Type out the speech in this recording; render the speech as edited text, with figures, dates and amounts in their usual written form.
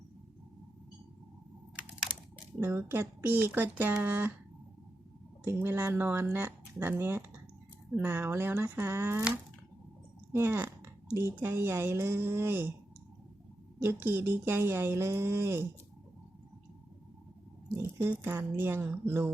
หนูแกตปี้ก็จะ ถึงเวลานอนแล้วตอนนี้ หนาวแล้วนะคะ เนี่ย ดีใจใหญ่เลย ยูกิดีใจใหญ่เลย นี่คือการเลี้ยงหนู